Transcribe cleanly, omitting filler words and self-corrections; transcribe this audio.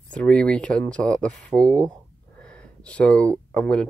3 weekends out of the 4. So I'm going to